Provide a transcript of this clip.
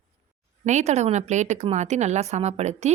நெய் தடவுன பிளேட்டுக்கு மாற்றி நல்லா சமப்படுத்தி.